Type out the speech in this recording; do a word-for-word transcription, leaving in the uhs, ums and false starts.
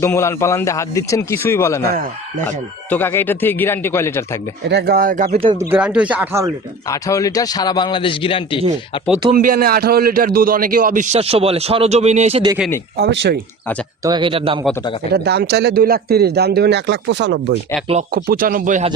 একদম উলান পালান দিয়ে হাত দিচ্ছেন, কিছুই বলে না। হ্যাঁ, দেখেন। তো কাকা, এটা থেকে গ্যারান্টি কয় লিটার থাকবে? এটা গা- গাভীতে গ্যারান্টি হয়েছে আঠারো লিটার। আঠারো লিটার সারা বাংলাদেশ গ্যারান্টি। জি। আর প্রথম বিয়ানে আঠারো লিটার দুধ অনেকে অবিশ্বাস্য বলে, সরজমিনে এসে দেখে নিক। অবশ্যই। আচ্ছা, তো কাকা, এটার দাম কত টাকা থাকবে? এটার দাম চাইলে দুই লাখ তিরিশ, দাম দেবেন এক লাখ পঁচানব্বই। এক লক্ষ পঁচানব্বই হাজার।